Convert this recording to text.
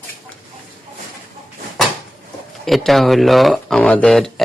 এটা হলো আমাদের।